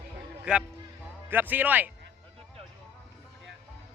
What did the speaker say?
เกือบ 400